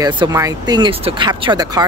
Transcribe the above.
So my thing is to capture the car.